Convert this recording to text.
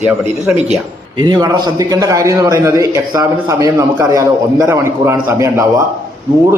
ചെയ്യാൻ വേണ്ടിയിട്ട് ശ്രമിക്കുക. ഇനി വളരെ ശ്രദ്ധിക്കേണ്ട കാര്യം എന്ന് പറയുന്നത്, എക്സാമിന് സമയം നമുക്കറിയാലോ, 1.5 മണിക്കൂറാണ് സമയം ഉണ്ടാവുക. 100.